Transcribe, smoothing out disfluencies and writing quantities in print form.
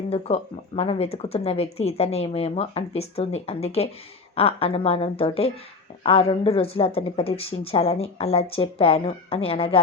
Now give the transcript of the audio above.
ఎందుకో మనం వెతుకుతున్న వ్యక్తి ఇతనేమేమో అనిపిస్తుంది. అందుకే ఆ అనుమానంతో ఆ 2 రోజులు అతన్ని పరీక్షించాలని అలా చెప్పాను అని అనగా.